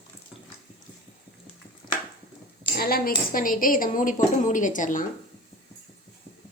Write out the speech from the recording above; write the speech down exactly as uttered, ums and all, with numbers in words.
நல்லா மிக்ஸ் பண்ணிவிட்டு இதை மூடி போட்டு மூடி வச்சிடலாம்.